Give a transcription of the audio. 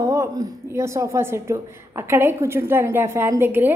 ఇక sofa set అక్కడే కూర్చుంటానండి, ఆ ఫ్యాన్ దగ్గరే.